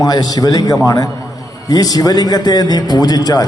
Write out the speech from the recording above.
ശിവലിംഗമാണ്. ഈ ശിവലിംഗത്തെ നീ പൂജിച്ചാൽ.